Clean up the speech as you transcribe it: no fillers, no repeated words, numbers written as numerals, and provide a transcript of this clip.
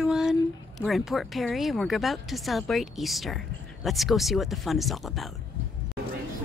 Everyone, we're in Port Perry and we're about to celebrate Easter. Let's go see what the fun is all about.